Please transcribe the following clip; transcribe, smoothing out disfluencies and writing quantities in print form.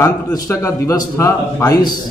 प्राण प्रतिष्ठा का दिवस था 22।